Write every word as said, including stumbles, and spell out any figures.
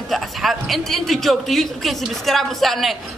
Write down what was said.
Asxaab inta inta joogta YouTube-kay subscribe u saarneen.